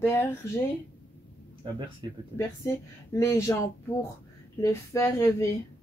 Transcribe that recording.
À bercer peut-être. Bercer les gens pour les faire rêver.